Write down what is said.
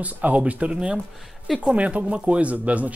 @editoranemo, e comenta alguma coisa das notícias.